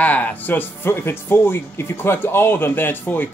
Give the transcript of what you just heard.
So if it's fully, if you collect all of them, then it's fully